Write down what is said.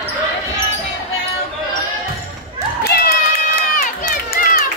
Yeah! Good job,